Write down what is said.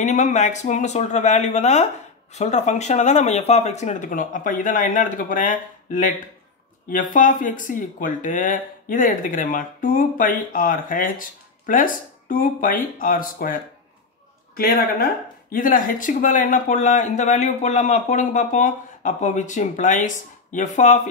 Minimum மேக்ஸிமம்னு சொல்கிற வேல்யூவை தான், சொல்கிற ஃபங்க்ஷனை தான் நம்ம எஃப் ஆஃப் எக்ஸ்னு எடுத்துக்கணும். அப்போ இதை நான் என்ன எடுத்துக்க போகிறேன்? Let f of x equal to இதை எடுத்துக்கிறேம்மா, 2 pi r h plus 2 pi r square. கிளியரா கண்ணா? இதில் ஹெச்சுக்கு பதிலாக என்ன போடலாம்? இந்த வேல்யூ போடலாமா? போடுங்க பார்ப்போம். அப்போ which implies f of